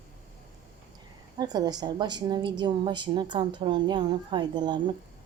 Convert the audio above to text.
Arkadaşlar, videonun başına kantaron yağının faydalarını.